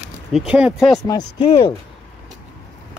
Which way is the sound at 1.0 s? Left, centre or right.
Centre.